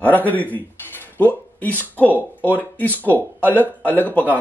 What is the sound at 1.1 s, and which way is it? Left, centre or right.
Speech, left.